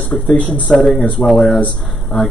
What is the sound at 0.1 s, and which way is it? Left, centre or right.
Speech, centre.